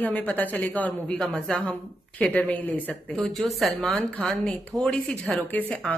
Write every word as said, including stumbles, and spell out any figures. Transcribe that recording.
हमें पता चलेगा और मूवी का मजा हम थिएटर में ही ले सकते हैं। तो जो सलमान खान ने थोड़ी सी झरोके से।